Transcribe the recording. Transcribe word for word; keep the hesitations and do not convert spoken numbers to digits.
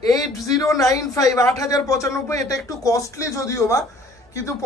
Eight zero nine five, আট হাজার পঁচানব্বই। এটা একটু কস্টলি যদিও বা, কিন্তু।